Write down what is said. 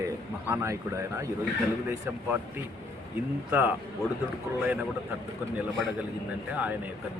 మహానాయకుడు ఆయన. ఈరోజు తెలుగుదేశం పార్టీ ఇంత ఒడిదుడుకులైనా కూడా తట్టుకొని నిలబడగలిగిందంటే ఆయన యొక్క.